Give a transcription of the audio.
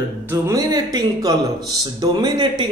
Dominating colors, dominating.